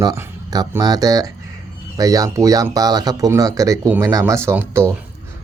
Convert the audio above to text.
เนาะกลับมาแต่ ไปยามปูยามปลาละครับผมเนาะก็ได้กุ้งแม่น้ำมาสองตัว